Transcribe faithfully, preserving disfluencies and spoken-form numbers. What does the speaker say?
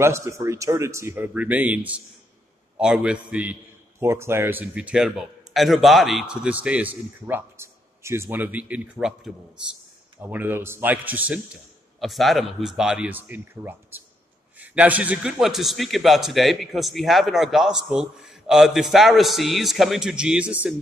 Rest of her eternity, her remains are with the Poor Clares in Viterbo. And her body, to this day, is incorrupt. She is one of the incorruptibles, uh, one of those, like Jacinta of Fatima, whose body is incorrupt. Now, she's a good one to speak about today because we have in our gospel uh, the Pharisees coming to Jesus and